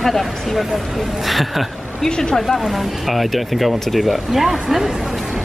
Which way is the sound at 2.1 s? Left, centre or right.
Left.